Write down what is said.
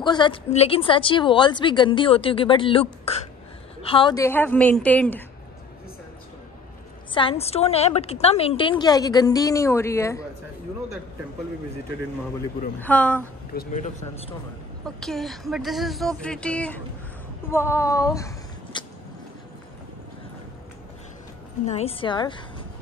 को सच, लेकिन सच ये वॉल्स भी गंदी होती होगी, but look how they have maintained. Sandstone है बट कितना मेंटेन किया है कि गंदी ही नहीं हो रही है। You know that temple we visited in Mahabalipuram? हाँ। It was made of sandstone. Okay, but this is so pretty. Wow, nice यार।